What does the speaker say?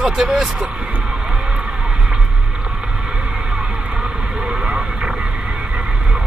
Extraterrestre.